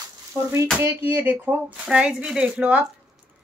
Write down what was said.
और भी एक ये देखो, प्राइस भी देख लो आप।